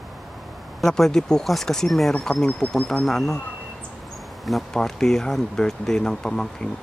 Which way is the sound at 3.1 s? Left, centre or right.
Centre.